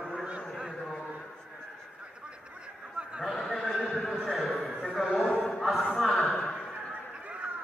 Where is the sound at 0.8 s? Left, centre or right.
Centre.